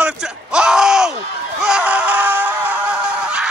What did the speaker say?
Oh! Ah!